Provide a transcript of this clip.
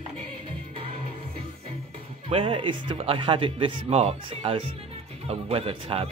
Where is the... I had it this marked as a weather tab.